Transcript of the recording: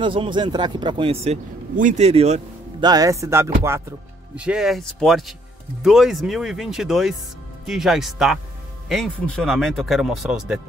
Nós vamos entrar aqui para conhecer o interior da SW4 GR Sport 2022, que já está em funcionamento. Eu quero mostrar os detalhes.